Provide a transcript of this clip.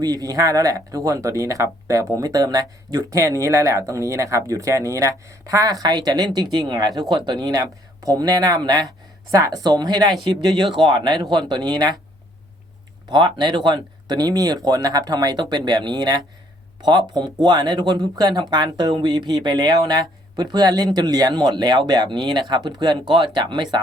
VIP 5 แล้วแหละทุกคนตัวนี้นะครับแต่ผมไม่เติมนะหยุดแค่นี้แล้วแหละตรงนี้นะครับหยุดแค่นี้นะถ้าใครจะเล่นจริงๆอ่ะทุกคนตัวนี้นะผมแนะนำนะสะสมให้ได้ชิปเยอะๆก่อนนะทุกคนตัวนี้นะ เพราะนะทุกคนตัวนี้มีเหตุผลนะครับทำไมต้องเป็นแบบนี้นะ เพราะผมกลัวนะทุกคนเพื่อนๆทำการเติม VIP ไปแล้วนะเพื่อนๆเล่นจนเหรียญหมดแล้วแบบนี้นะครับเพื่อนๆก็จะไม่สา